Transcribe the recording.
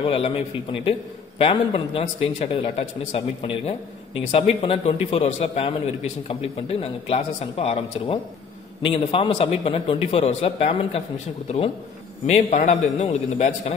எல்லாமே ஃபில் பண்ணிவிட்டு பேமெண்ட் பண்ணதுக்கான ஸ்க்ரீன்ஷாட்டை இதில் அட்டாச் பண்ணி சப்மிட் பண்ணிடுங்க. நீங்கள் சப்மிட் பண்ண 24 ஹவர்ஸில் payment verification complete பண்ணிட்டு நாங்கள் கிளாஸஸ் அனுப்ப ஆரம்பிச்சிருவோம். நீங்கள் இந்த ஃபார்மை சப்மிட் பண்ண 24 ஹவர்ஸில் பேமெண்ட் கன்ஃபர்மேஷன் கொடுத்துருவோம். மே 12ஆம் தேதி உங்களுக்கு இந்த பேட்ச்க்கான.